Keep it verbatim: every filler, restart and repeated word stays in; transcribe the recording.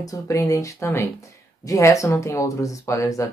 Surpreendente também. De resto, não tem outros spoilers da